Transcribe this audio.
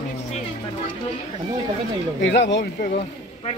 Engzah maw min pek a?